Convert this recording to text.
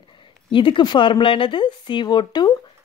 இதுக்கு ஃபார்முலா என்னது? CO2.